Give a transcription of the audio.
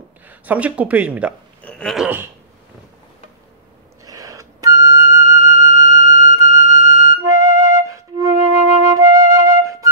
39페이지입니다.